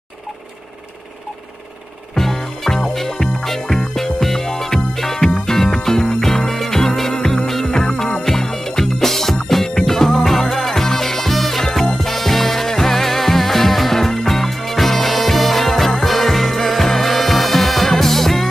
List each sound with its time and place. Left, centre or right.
2.1 s music: centre